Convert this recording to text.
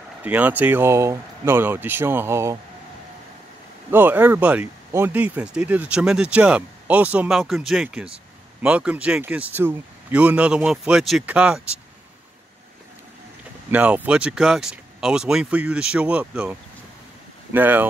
Deontay Hall. No, Deshaun Hall. No, everybody on defense. They did a tremendous job. Also, Malcolm Jenkins. Malcolm Jenkins, too. You another one, Fletcher Cox. Now, Fletcher Cox, I was waiting for you to show up, though. Now,